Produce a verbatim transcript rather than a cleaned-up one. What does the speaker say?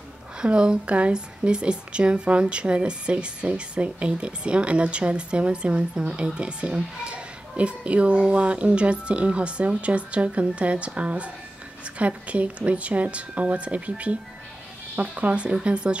Hello guys, this is Jane from Trade six six six eight点 C N and Trade seven seven seven eight点 C N. If you are interested in wholesale, just contact us. Skype, Kik, WeChat, or WhatsApp. Of course, you can search.